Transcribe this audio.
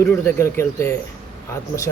సూర్యుడి దగ్గరికి వెళ్తే ఆత్మశాంతి.